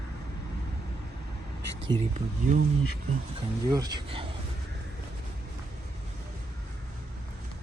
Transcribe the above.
Четыре подъемничка, кондерчик.